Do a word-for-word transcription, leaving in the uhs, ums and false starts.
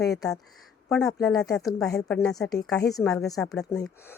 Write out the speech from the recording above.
येतात, पण आपल्याला त्यातून बाहेर पडण्यासाठी काहीच मार्ग सापडत नाही.